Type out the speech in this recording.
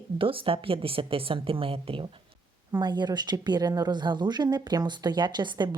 До 150 см. Має розчепірено розгалужене прямостояче стебло.